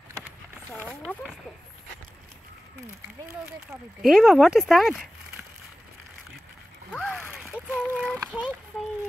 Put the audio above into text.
So what is this? I think those are probably good. Ava, what is that? It's a little cake for you.